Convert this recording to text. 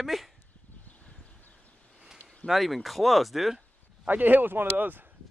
Me? Not even close, dude. I get hit with one of those.